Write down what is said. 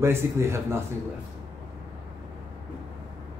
Basically have nothing left.